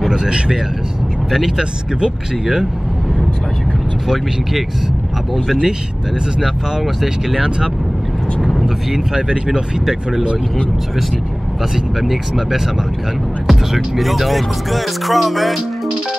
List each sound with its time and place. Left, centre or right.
0.1 s speech: centre
1.6 s speech: right
5.5 s speech: centre
8.5 s vehicle: centre
9.5 s speech: centre
11.7 s speech: centre